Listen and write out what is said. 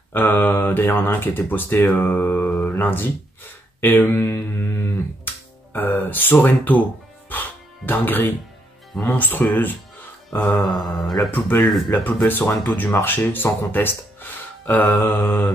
D'ailleurs, il y en a un qui a été posté lundi. Et Sorento, dinguerie, monstrueuse. La plus belle Sorento du marché, sans conteste.